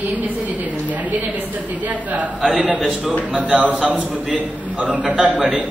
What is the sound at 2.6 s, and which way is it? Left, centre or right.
Speech, centre.